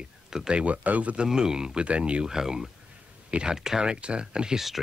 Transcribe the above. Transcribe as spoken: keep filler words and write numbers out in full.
That they were over the moon with their new home. It had character and history.